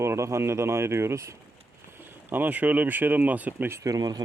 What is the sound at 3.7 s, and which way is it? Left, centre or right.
Speech, right.